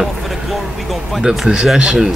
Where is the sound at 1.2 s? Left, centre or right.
Centre.